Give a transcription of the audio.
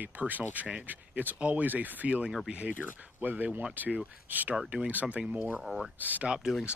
Personal change. It's always a feeling or behavior, whether they want to start doing something more or stop doing